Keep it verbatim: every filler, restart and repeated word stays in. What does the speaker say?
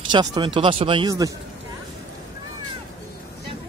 Часто він туди-сюди їздить.